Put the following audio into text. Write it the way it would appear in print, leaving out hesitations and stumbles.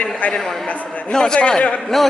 I didn't want to mess with it. No, it's fine. No,